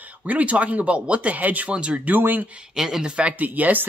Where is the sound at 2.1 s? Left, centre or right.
Right.